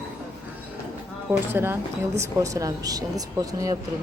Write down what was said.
Porselen, yıldız porselenmiş. Yıldız porselen yaptırılmış.